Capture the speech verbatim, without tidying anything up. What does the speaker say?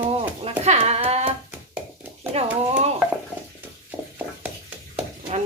อกนะคะ พี่น้อง